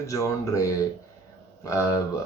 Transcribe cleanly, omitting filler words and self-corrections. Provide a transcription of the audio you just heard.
John Ray.